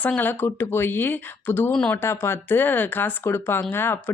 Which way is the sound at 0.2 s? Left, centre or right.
Left.